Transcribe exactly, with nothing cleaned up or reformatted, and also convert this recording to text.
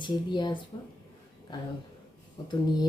দিয়ে আসবো, কারণ ও তো নিয়ে।